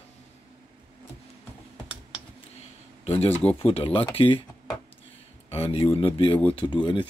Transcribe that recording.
Don't just go put a lock key and you will not be able to do anything.